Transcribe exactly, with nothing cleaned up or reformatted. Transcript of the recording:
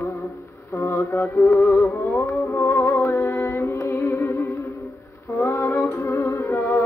赤く微笑みあの深。